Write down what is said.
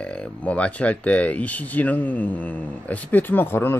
뭐 마취할 때 ECG는 SpO2만 걸어.